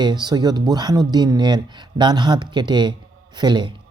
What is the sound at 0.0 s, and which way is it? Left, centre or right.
Speech, centre.